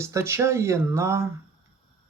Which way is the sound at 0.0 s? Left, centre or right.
Centre.